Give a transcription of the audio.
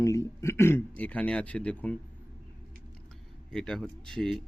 এখানে আছে দেখুন, এটা হচ্ছে।